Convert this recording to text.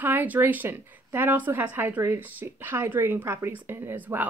Hydration. That also has hydrating properties in it as well.